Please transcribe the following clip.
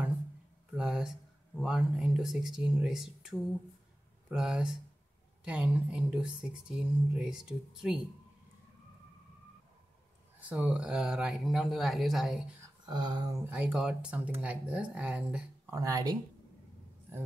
1 plus 1 into 16 raised to 2 plus 10 into 16 raised to 3. So writing down the values, I got something like this, and on adding,